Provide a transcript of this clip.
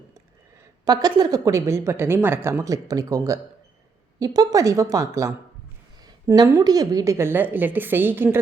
பக்கத்தில் இருக்கக்கூடிய பெல் பட்டனை மறக்காமல் கிளிக் பண்ணிக்கோங்க. இப்போ பதிவை பார்க்கலாம். நம்முடைய வீடுகளில் இல்லாட்டி செய்கின்ற